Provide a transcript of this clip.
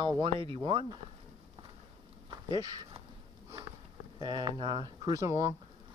181 ish, and cruising along.